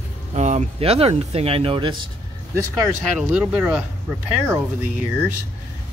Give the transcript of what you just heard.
The other thing I noticed, this car's had a little bit of repair over the years.